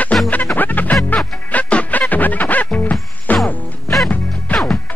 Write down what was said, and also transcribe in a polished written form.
(no speech)